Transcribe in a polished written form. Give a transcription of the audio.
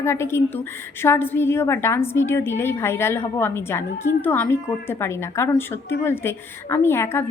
ঘাটে কিন্তু shorts video বা ডান্স ভিডিও দিলেই ভাইরাল হব আমি জানি, কিন্তু আমি করতে পারি না, কারণ সত্যি বলতে আমি একা।